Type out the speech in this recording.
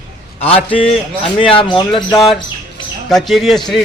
આથી અમે આ મામલતદાર કચેરીએ શ્રી.